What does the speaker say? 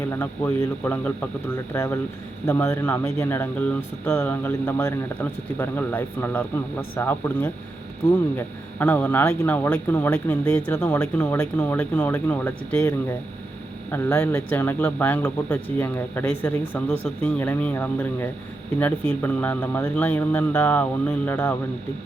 இல்லைன்னா கோயில், குளங்கள், பக்கத்தில் உள்ள ட்ராவல், இந்த மாதிரியான அமைதியான இடங்கள், சுற்றுலா தலங்கள், இந்த மாதிரியான இடத்தெல்லாம் சுற்றி பாருங்கள். லைஃப் நல்லாயிருக்கும். நல்லா சாப்பிடுங்க, தூங்குங்க. ஆனால் ஒரு நாளைக்கு நான் உழைக்கணும் உழைக்கணும், இந்த ஏஜில் தான் உழைக்கணும் உழைக்கணும் உழைக்கணும் உழைக்கணும் உழைச்சிட்டே இருங்க. நல்லா லட்சக்கணக்கில் பேங்கில் போட்டு வச்சுக்கோங்க. கடைசி வரைக்கும் சந்தோஷத்தையும் இளமையும் இழந்துருங்க. பின்னாடி ஃபீல் பண்ணுங்க, நான் அந்த மாதிரிலாம் இருந்தேன்டா, ஒன்றும் இல்லைடா அப்படின்ட்டு.